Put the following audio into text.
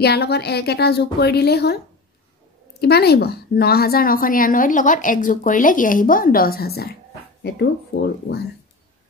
ইয়াৰ লগত এক এটা যোগ কৰি দিলেই হ'ল। কিমান আহিব? 9999ৰ লগত এক যোগ কৰিলে কি আহিব? 10,000। এইটো 4 1।